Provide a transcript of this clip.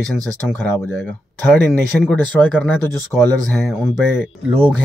System खराब हो जाएगा। थर्ड, नेशन को डिस्ट्रॉय करना है तो जो स्कॉलर्स हैं उन पे लोग हैं।